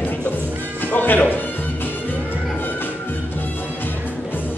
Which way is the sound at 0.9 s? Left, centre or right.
Left.